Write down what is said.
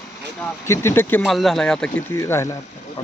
किती टक्के माल झालाय आता, किती राहिला?